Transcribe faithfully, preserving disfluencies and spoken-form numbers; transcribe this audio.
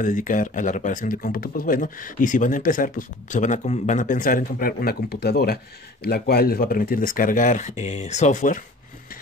Dedicar a la reparación de cómputo, pues bueno, y si van a empezar, pues se van a, van a pensar en comprar una computadora, la cual les va a permitir descargar eh, software.